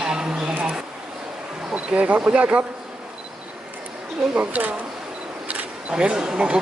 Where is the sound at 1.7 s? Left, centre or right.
Right.